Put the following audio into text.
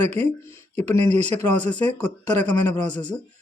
ఇప్పుడు నేను చేసే ప్రాసెసే కొత్త రకమైన ప్రాసెస్.